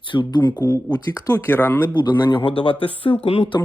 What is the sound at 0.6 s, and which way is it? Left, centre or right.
Speech, left.